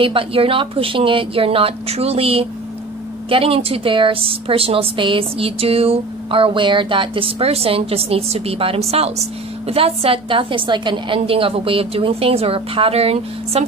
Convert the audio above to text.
But you're not pushing it. You're not truly getting into their personal space. You do are aware that this person just needs to be by themselves. With that said, death is like an ending of a way of doing things or a pattern.